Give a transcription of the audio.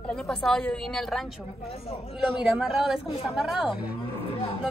El año pasado yo vine al rancho y lo miré amarrado. ¿Ves cómo está amarrado? Lo